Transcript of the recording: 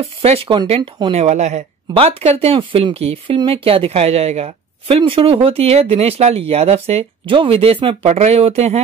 Fresh content होने वाला है। बात करते हैं फिल्म की। फिल्म में क्या दिखाया जाएगा। फिल्म शुरू होती है दिनेश लाल यादव से, जो विदेश में पढ़ रहे होते हैं।